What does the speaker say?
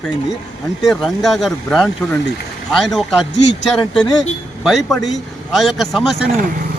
అయింది. అంటే రంగా గారి బ్రాండ్ చూడండి, ఆయన ఒక అర్జీ ఇచ్చారంటేనే భయపడి ఆ యొక్క సమస్యను.